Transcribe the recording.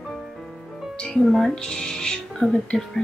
Too much of a difference.